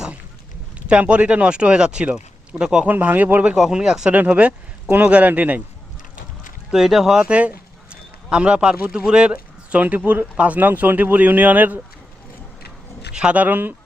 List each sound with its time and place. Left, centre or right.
0.9 s speech: centre
2.9 s speech: right
3.5 s speech: centre
4.1 s speech: centre
6.7 s speech: centre; by 11.8 s right
13.1 s speech: centre